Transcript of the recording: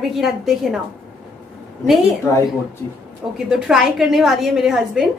কিনা দেখে নাও। नहीं, ট্রাই করছি। ओके, तो ट्राई करने वाली है मेरे हस्बैंड।